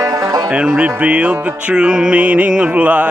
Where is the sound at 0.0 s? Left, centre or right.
Right.